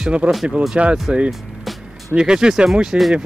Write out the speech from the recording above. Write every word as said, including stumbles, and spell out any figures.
Но просто не получается, и не хочу себя мучить этим.